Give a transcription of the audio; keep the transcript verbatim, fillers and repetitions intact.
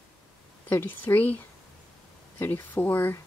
thirty-three, thirty-four,